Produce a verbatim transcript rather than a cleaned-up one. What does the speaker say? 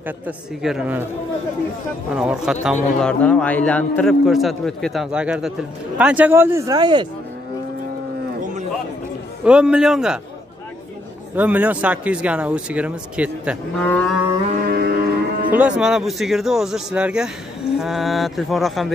Katta sigir mana. Mana orqa tomonlardan ham aylantirib ko'rsatib o'tib ketamiz. Agarda qanchaga oldingiz, rais? o'n millionga. o'n million sakkiz yuzga ana u sigirimiz ketdi. Xullas, mana bu sigirni hozir sizlarga telefon raqam.